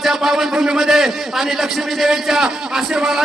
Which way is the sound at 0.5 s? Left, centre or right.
Centre.